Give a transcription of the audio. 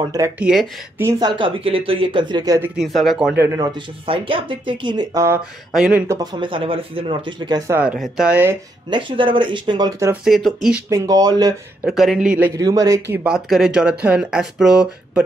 Contract ही है 3 साल का अभी के लिए, तो ये कंसीडर किया जाता है कि 3 साल का कॉन्ट्रैक्ट है नॉर्थ ईस्ट से साइन किया। आप देखते हैं कि इनका परफॉर्मेंस आने वाले सीजन में नॉर्थ ईस्ट में कैसा रहता है। नेक्स्ट उधर हमारे ईस्ट बंगाल की तरफ से, तो east Bengal currently like rumour है कि बात करें जोनाथन एस्प्रो।